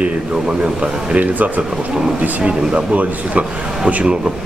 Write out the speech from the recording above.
До момента реализации того, что мы здесь видим, да, было действительно очень много.